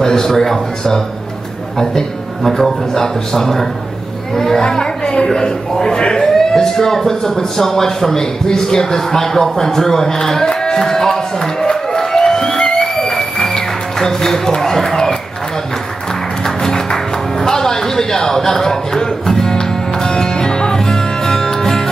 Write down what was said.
Play this very often, so I think my girlfriend's out there somewhere. Where you at? This girl puts up with so much from me. Please give this my girlfriend Drew a hand. She's awesome. So beautiful and so kind. I love you. All right, here we go. Enough talking.